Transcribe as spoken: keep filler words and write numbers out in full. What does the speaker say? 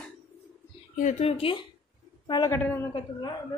இதை தூக்கி மேலே கட்டுறது வந்து கற்றுக்கலாம்.